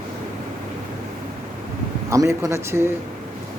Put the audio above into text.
আমি এখন আছি।